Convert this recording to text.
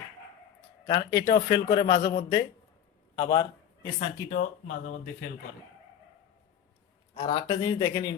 কারণ এটাও ফেল করে মাঝে মধ্যে, আবার এ সার্কিটও মাঝে মধ্যে ফেল করে। আর আরেকটা জিনিস দেখেন।